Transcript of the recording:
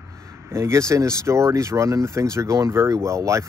And he gets in his store and he's running, and things are going very well. Life